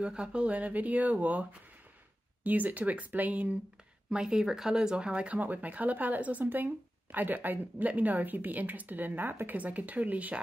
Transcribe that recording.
A couple in a video or use it to explain my favorite colors or how I come up with my color palettes or something. Let me know if you'd be interested in that, because I could totally share.